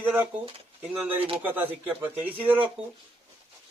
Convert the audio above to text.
ಇನ್ನೊಂದರಿ ಮುಖತ ಸಿಕ್ಕಪ್ಪ ತಿಳಿಸಿದರಕ್ಕು.